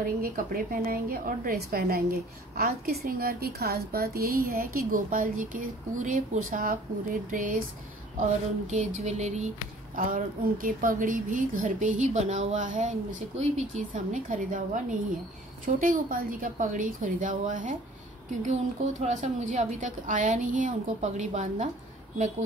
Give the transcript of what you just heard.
करेंगे, कपड़े पहनाएंगे और ड्रेस पहनाएंगे। आज के श्रृंगार की खास बात यही है कि गोपाल जी के पूरे पोशाक, पूरे ड्रेस और उनके ज्वेलरी और उनके पगड़ी भी घर पे ही बना हुआ है। इनमें से कोई भी चीज़ हमने खरीदा हुआ नहीं है। छोटे गोपाल जी का पगड़ी खरीदा हुआ है क्योंकि उनको थोड़ा सा मुझे अभी तक आया नहीं है उनको पगड़ी बांधना। मैं।